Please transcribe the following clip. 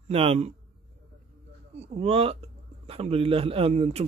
نعم، والحمد لله الآن أنتم.